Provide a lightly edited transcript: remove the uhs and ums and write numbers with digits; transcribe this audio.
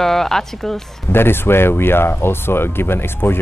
Articles. That is where we are also given exposure.